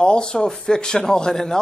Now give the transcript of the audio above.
Also fictional in another.